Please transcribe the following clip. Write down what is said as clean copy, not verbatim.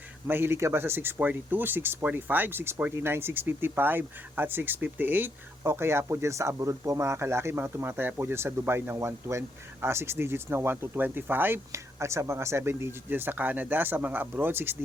Mahilig ka ba sa 642, 645, 649, 655 at 658? O kaya po dyan sa abroad po mga kalaki, mga tumataya po dyan sa Dubai ng 120, 6 digits ng 1 to 25 at sa mga 7 digits dyan sa Canada, sa mga abroad, 6